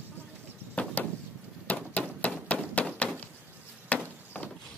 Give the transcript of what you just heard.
(no speech)